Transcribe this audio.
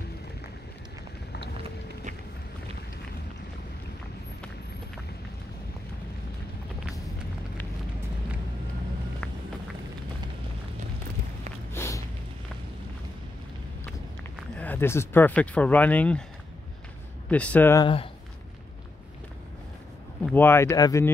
Yeah, this is perfect for running. This wide avenue.